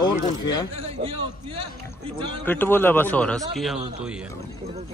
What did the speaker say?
और कौन सी है? पिटबुल है बस, और हस्की है, वो तो ही है।